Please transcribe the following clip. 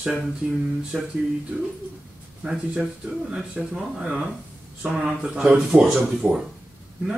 1772? 1972? 1971? I don't know. Somewhere around the time. 74, 74. No.